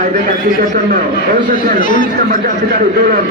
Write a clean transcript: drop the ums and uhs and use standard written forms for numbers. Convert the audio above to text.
বেকার কিকের জন্য এসেছেন 19 নম্বর জার্সিধারী দোলন।